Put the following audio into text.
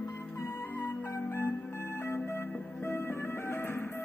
(no speech)